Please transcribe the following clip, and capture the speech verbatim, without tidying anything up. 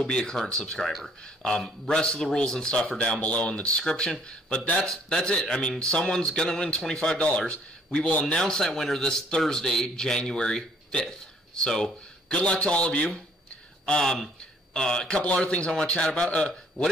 Be a current subscriber. Um, rest of the rules and stuff are down below in the description, but that's that's it. I mean, someone's gonna win twenty-five dollars. We will announce that winner this Thursday, January fifth. So good luck to all of you. Um, uh, a couple other things I wanna chat about. Uh, what